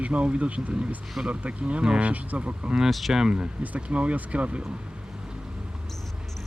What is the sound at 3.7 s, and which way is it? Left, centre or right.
Speech, right.